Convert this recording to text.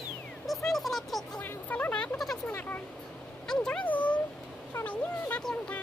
This one is electric. Ayan. So, lobat, magcha-charge muna ako. I'm joining for my new vacuum, guys.